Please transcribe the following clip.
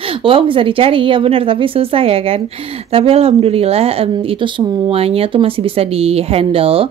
Uang bisa dicari ya benar, tapi susah ya kan. Tapi alhamdulillah itu semuanya tuh masih bisa di handle.